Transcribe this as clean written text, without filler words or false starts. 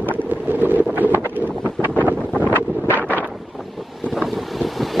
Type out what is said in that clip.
(no speech)